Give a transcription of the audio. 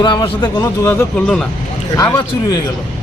ওরা আমার সাথে কোনো যোগাযোগ করলো না, আবার চুরি হয়ে গেল।